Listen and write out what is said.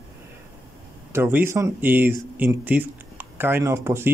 The reason is in this kind of position.